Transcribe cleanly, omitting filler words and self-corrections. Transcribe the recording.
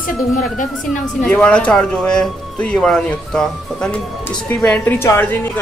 धूप में रख दे, पसीना पसीना। ये वाला चार्ज हो है तो ये वाला नहीं होता, पता नहीं इसकी बैटरी चार्ज ही नहीं।